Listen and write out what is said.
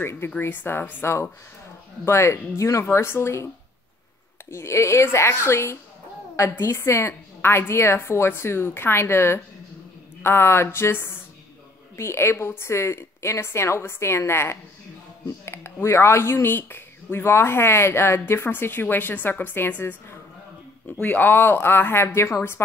Degree stuff. So, but universally, it is actually a decent idea for to kind of just be able to understand, overstand that we are all unique. We've all had different situations, circumstances. We all have different responsibilities.